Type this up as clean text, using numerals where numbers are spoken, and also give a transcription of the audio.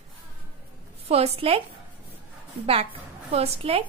First leg, back, first leg.